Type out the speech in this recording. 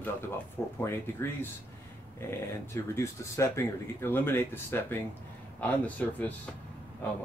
Out to about 4.8 degrees, and to reduce the stepping or to eliminate the stepping on the surface,